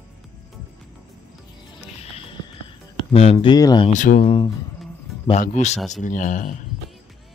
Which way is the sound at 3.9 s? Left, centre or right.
Left.